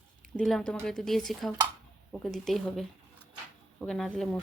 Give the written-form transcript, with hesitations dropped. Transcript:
দিলাম, তোমাকে তো দিয়েছি, খাও। ওকে দিতেই হবে, ওকে না দিলে।